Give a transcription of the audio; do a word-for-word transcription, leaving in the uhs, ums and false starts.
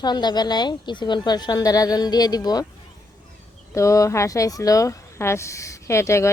সন্ধ্যাবেলায় কিছুক্ষণ পর সন্ধ্যার আজান দিয়ে দিব। তো হাঁস আইছিল, হাঁস খেতে।